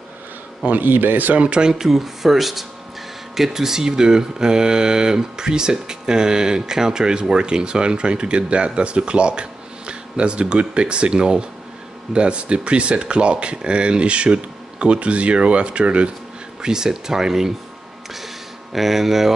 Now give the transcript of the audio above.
On eBay. So I'm trying to first get to see if the preset counter is working. So I'm trying to get that. That's the clock. That's the GoodPic signal. That's the preset clock, and it should go to zero after the preset timing. And